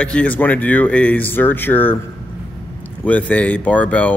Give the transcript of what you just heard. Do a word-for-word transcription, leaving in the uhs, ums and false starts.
Becky is going to do a Zercher with a barbell.